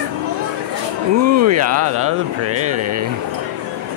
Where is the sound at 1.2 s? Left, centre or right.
Right.